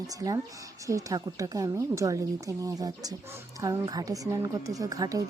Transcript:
ছিলাম, সেই ঠাকুরটাকে আমি জলে দিতে নিয়ে যাচ্ছি, কারণ ঘাটে স্নান করতে যে ঘাটেই।